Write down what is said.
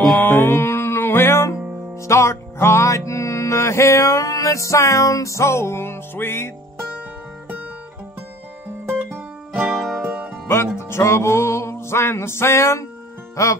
On the whim, start writing a hymn that sounds so sweet. But the troubles and the sin of